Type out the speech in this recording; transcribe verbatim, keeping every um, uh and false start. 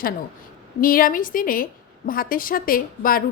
নিরামিষ দিনে ভাতের সাথে বা।